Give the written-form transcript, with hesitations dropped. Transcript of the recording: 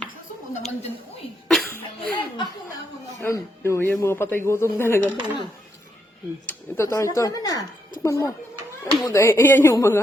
Sumo naman dyan, uy. Ako na, ako na. Yan, mga patay gutom talaga to. Ito. Naman ah. Tikman mo. Ay, ayan yung mga